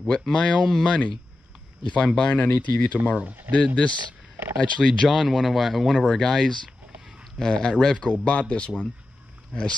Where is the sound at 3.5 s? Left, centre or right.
Right.